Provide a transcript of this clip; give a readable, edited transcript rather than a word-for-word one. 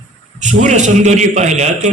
सूरसुंदरी पाहिल्या तर.